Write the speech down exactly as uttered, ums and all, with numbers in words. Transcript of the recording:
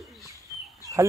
ଖାଲି।